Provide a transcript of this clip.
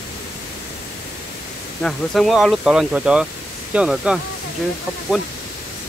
Nè, vừa sang mua lúc tao lần cho cho nó có chứ khóc quân.